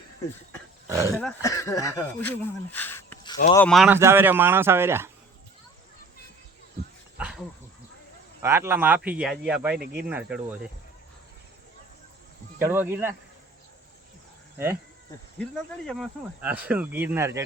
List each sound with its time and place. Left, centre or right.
0.9 s speech: centre
1.1 s speech: centre
7.2 s dog: centre
8.4 s speech: centre
9.7 s speech: right
10.1 s speech: centre
12.6 s speech: centre
15.4 s speech: centre